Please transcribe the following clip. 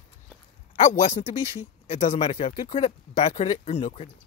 At West Mitsubishi, it doesn't matter if you have good credit, bad credit, or no credit.